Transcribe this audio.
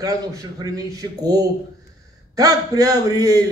Канувших временщиков, как при Аврелии.